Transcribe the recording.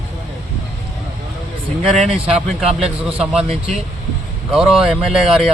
Singareni shopping కాంప్లెక్స్కు సంబంధించి గౌరవ MLA గారి